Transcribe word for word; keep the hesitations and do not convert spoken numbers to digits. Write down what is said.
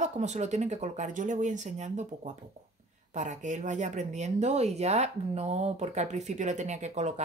Como se lo tienen que colocar. Yo le voy enseñando poco a poco para que él vaya aprendiendo y ya no, porque al principio le tenía que colocar.